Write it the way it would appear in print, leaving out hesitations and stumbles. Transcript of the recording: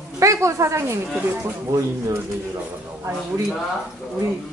빼고 사장님이 드리고. 뭐 이멸대기라고. 아니, 우리.